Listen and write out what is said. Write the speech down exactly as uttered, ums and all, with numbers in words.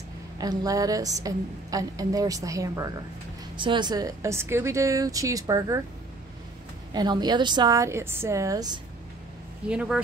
and lettuce, and, and, and there's the hamburger. So it's a, a Scooby-Doo cheeseburger. And on the other side it says Universal.